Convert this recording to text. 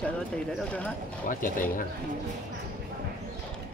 Trời ơi, tiền để đâu cho hết. Quá trời tiền ha.